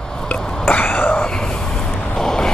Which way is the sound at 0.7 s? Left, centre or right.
Left.